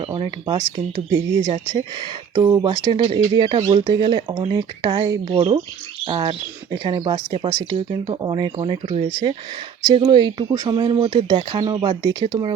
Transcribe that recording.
অনেক বাস কিন্তু বেরিয়ে যাচ্ছে। তো বাস স্ট্যান্ডের এরিয়াটা বলতে গেলে অনেকটাই বড়, আর এখানে বাস ক্যাপাসিটিও কিন্তু অনেক অনেক রয়েছে, যেগুলো এইটুকু সময়ের মধ্যে দেখানো বা দেখে তোমরা।